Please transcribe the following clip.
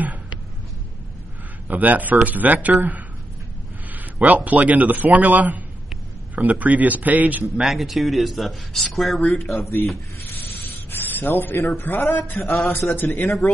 Of that first vector? Well, plug into the formula from the previous page. Magnitude is the square root of the self-inner product. So that's an integral.